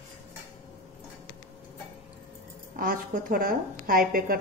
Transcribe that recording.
आंच को थोड़ा हाई पे कर।